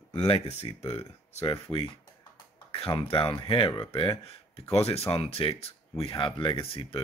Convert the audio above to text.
Legacy boot. So if we come down here a bit, because it's unticked, we have legacy boot.